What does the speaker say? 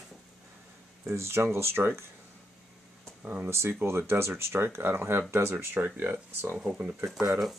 Is Jungle Strike, the sequel to Desert Strike. I don't have Desert Strike yet, so I'm hoping to pick that up.